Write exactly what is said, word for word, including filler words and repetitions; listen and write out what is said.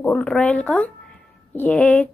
Gold royal का। ये।